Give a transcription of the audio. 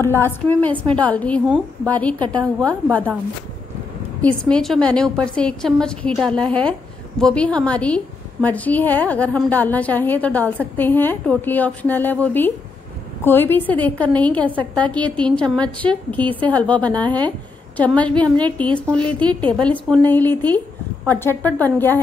और लास्ट में मैं इसमें डाल रही हूँ बारीक कटा हुआ बादाम। इसमें जो मैंने ऊपर से 1 चम्मच घी डाला है वो भी हमारी मर्जी है, अगर हम डालना चाहें तो डाल सकते हैं, टोटली ऑप्शनल है वो भी। कोई भी इसे देखकर नहीं कह सकता कि ये 3 चम्मच घी से हलवा बना है। चम्मच भी हमने टी स्पून ली थी, टेबल स्पून नहीं ली थी, और झटपट बन गया है।